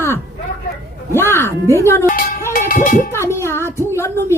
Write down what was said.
야, 내년은 해외 토피감이야. 두 연놈이.